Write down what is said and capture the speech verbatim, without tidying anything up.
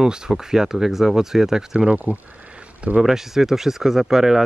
Mnóstwo kwiatów, jak zaowocuje tak w tym roku. To wyobraźcie sobie to wszystko za parę lat.